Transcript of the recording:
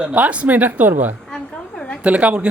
5 minute রাখতে পারবা? আমি কাপড় রাখি। তাহলে কাপড়।